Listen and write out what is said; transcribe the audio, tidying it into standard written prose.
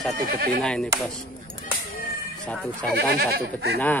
Satu betina ini bos. Satu jantan, satu betina.